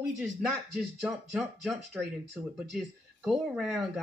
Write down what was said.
We just not just jump, jump, jump straight into it, but just go around,